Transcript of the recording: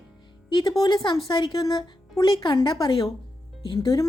ഇതുപോലെ സംസാരിക്കുമെന്ന് പുള്ളി കണ്ടാ പറയോ? എന്തൊരു.